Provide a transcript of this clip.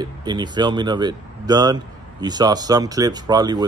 Any filming of it done. You saw some clips probably with.